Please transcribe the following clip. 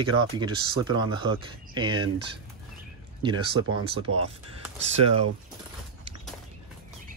Take it off, you can just slip it on the hook and, you know, slip on, slip off. So.